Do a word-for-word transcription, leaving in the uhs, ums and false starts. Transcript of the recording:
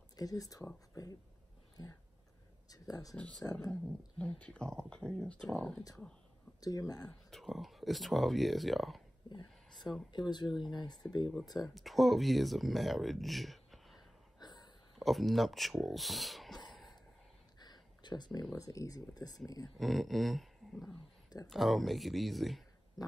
It is twelve, babe. Yeah. two thousand seven. nineteen, oh, okay, it's twelve. twelve. Do your math. twelve. It's twelve years, y'all. Yeah. So it was really nice to be able to. twelve years of marriage. Of nuptials. Trust me, it wasn't easy with this man. Mm-mm. No, definitely. I don't make it easy.